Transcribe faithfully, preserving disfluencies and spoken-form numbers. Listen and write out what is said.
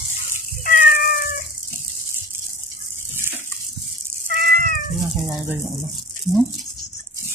Hindi natin ilalagay yung ano. Hmm?